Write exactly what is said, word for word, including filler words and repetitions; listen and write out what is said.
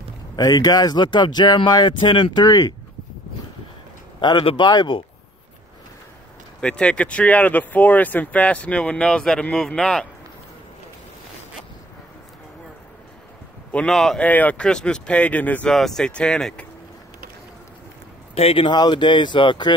Hey, you guys, look up Jeremiah ten and three out of the Bible. They take a tree out of the forest and fasten it with nails that move not. Well, no, hey, uh, Christmas pagan is uh, satanic. Pagan holidays, uh, Christmas.